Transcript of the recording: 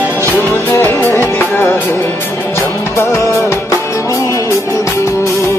शिमले दी राहें चंबा पत्नी तू।